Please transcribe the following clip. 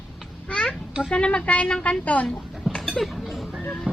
Ha? Huwag ka na magkain ng kanton.